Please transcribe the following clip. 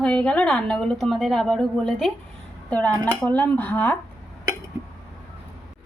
হয়ে গেল রান্নাগুলো, তোমাদের আবারও বলে দিই। তো রান্না করলাম ভাত।